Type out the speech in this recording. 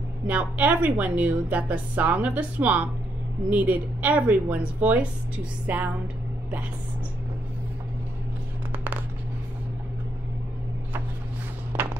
Now everyone knew that the Song of the Swamp needed everyone's voice to sound best.